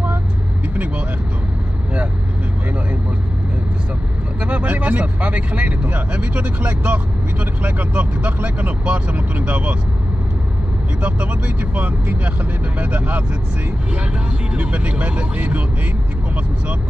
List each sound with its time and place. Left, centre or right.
4.4 s speech: right
11.0 s speech: right
14.6 s speech: right